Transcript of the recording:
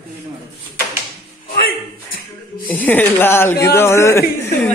লাল কিন্তু আমাদের।